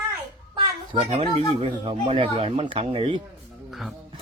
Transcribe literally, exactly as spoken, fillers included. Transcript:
สวดให้มันดีบ่ได้บ่ได้สวดให้มันขังไหน ครับ